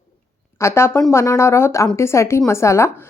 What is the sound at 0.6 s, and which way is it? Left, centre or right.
A woman's voice, left.